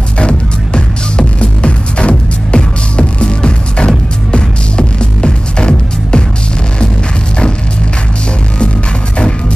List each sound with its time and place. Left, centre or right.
0.2 s music: left